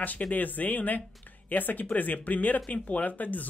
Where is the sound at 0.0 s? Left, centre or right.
Left.